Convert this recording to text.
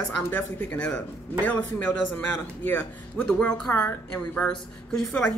I'm definitely picking that up. Male or female doesn't matter. Yeah, with the World card in reverse, because you feel like